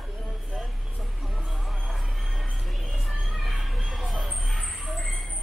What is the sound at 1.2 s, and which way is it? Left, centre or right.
Music, centre.